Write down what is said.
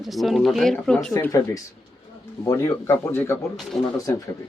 অন্যটা আপনার same fabrics, body কাপড় যে কাপড়, ওনাটা সেম ফ্যাব্রিক্স।